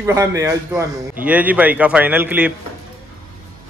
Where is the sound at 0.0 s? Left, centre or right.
Centre.